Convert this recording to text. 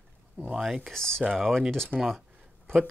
Like so, and you just want to put